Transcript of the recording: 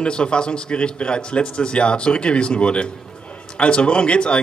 Bundesverfassungsgericht bereits letztes Jahr zurückgewiesen wurde. Also, worum geht's eigentlich?